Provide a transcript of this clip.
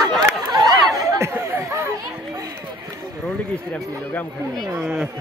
रोंडी की स्त्री P low गम खने।